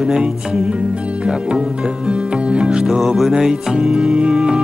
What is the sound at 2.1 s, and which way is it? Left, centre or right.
Music, right.